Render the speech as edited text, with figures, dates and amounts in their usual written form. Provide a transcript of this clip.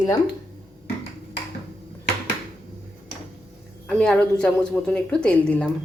দিলাম। আমি আরও 2 চামচ মতন একটু তেল দিলাম।